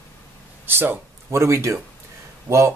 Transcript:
So, what do we do? Well,